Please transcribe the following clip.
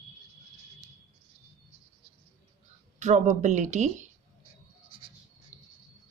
Probability.